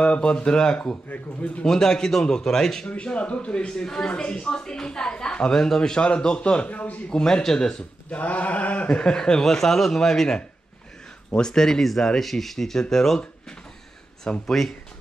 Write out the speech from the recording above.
Bă, dracu. Unde achit, domn doctor? Aici? Domnișoara doctor este finanțist. O sterilizare, da? Avem domnișoară doctor cu Mercedes-ul. Da. Vă salut, numai bine. O sterilizare și știi ce te rog? Să-mi pui.